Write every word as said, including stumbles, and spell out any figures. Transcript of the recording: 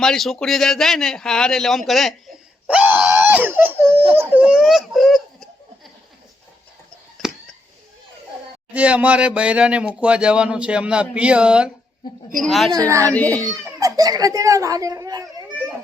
મારી છોકરીઓ જ્યારે જાય ને હારે એટલે આમ કરે. આજે અમારે બૈરાને મૂકવા જવાનું છે એમના પિયર. આ છે મારી.